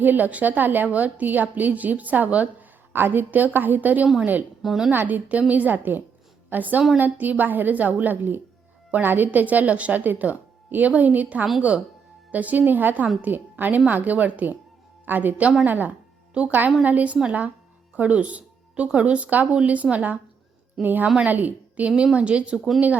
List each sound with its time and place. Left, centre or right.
0.0 s a woman's voice: right
4.6 s a woman's voice: centre
4.9 s a woman's voice: right